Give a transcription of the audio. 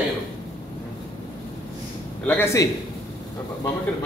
¿Verdad que sí? Vamos a